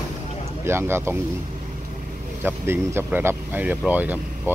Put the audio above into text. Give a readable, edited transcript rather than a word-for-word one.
ยางก็ต้อง จับดิ่งจับระดับให้เรียบร้อยครับ